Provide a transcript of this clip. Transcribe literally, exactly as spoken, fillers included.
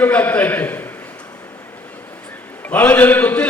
ಆಗ್ತಾ ಇತ್ತು. ಬಹಳ ಜನಕ್ಕೆ ಗೊತ್ತಿಲ್ಲ.